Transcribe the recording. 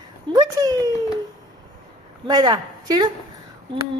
బుచ్చి మైదా చూడు.